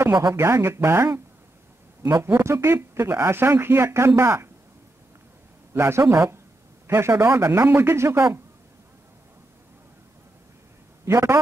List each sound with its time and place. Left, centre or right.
0.1 s speech: right
0.4 s speech: right
2.2 s speech: right
5.7 s speech: right
11.1 s a man's voice: right